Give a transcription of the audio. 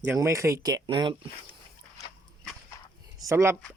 ยังไม่เคยแกะนะครับ สำหรับ